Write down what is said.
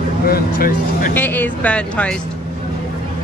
Burnt toast. It is burnt toast.